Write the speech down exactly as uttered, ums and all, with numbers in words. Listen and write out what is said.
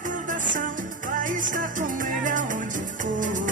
Recordação vai estar com ele aonde for.